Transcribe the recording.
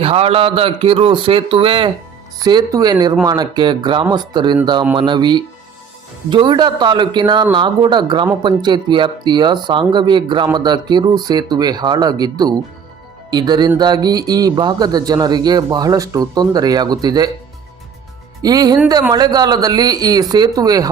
ಹಾಳಾದ ಕಿರು ಸೇತುವೆ ನಿರ್ಮಾಣಕ್ಕೆ ಗ್ರಾಮಸ್ಥರಿಂದ ಮನವಿ. ಜೋಯಿಡಾ ತಾಲೂಕಿನ ನಾಗೋಡ ಗ್ರಾಮ ಪಂಚಾಯತ್ ವ್ಯಾಪ್ತಿಯ ಸಾಂಗವೆ ಗ್ರಾಮದ ಕಿರು ಸೇತುವೆ ಹಾಳಾಗಿದ್ದು, ಇದರಿಂದಾಗಿ ಈ ಭಾಗದ ಜನರಿಗೆ ಬಹಳಷ್ಟು ತೊಂದರೆಯಾಗುತ್ತಿದೆ. ಈ ಹಿಂದೆ ಮಳೆಗಾಲದಲ್ಲಿ ಈ ಸೇತುವೆ.